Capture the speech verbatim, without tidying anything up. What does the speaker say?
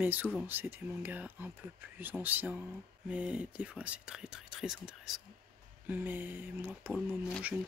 Mais souvent c'est des mangas un peu plus anciens, mais des fois c'est très très très intéressant. Mais moi pour le moment je ne